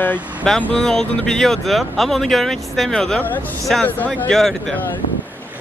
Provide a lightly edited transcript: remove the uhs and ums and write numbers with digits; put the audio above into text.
Ben bunun olduğunu biliyordum ama onu görmek istemiyordum. Şansımı gördüm.